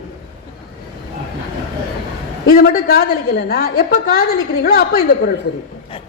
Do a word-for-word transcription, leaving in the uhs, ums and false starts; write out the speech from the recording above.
இது மட்டும் காதலிக்கலைன்னா எப்ப காதலிக்கிறீங்களோ அப்ப இந்த குரல் புரியும்.